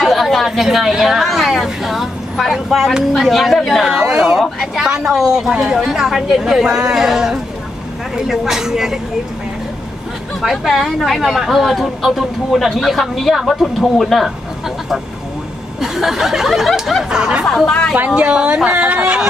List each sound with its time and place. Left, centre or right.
0.0 s chatter: centre
0.5 s a woman's voice: centre
3.8 s speech: centre
4.4 s a woman's voice: centre
10.4 s a woman's voice: centre
15.8 s a woman's voice: centre
17.6 s a woman's voice: centre
17.9 s a woman's voice: right